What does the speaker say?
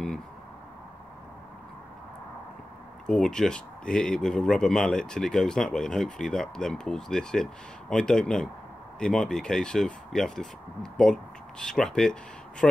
Or just hit it with a rubber mallet till it goes that way, and hopefully that then pulls this in. I don't know. It might be a case of you have to scrap it, throw